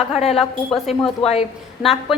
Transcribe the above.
आघाड्याला खूप असे महत्त्व आहे.